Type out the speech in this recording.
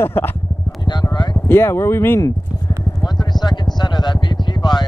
You down the right? Yeah, where are we meeting? 132nd Center, that BP by